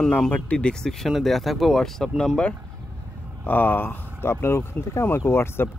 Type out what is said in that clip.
নাম্বারটি ডেসক্রিপশনে দেওয়া থাকবে, হোয়াটসঅ্যাপ নাম্বার। তো আপনারা ওখান থেকে আমাকে হোয়াটসঅ্যাপ।